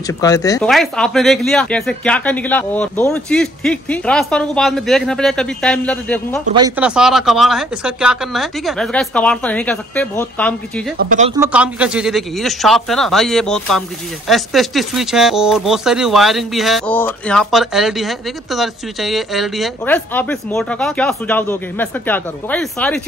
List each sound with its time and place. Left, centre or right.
0.0 s speech: centre
0.7 s speech: centre
6.5 s speech: centre
11.0 s speech: right
11.3 s speech: centre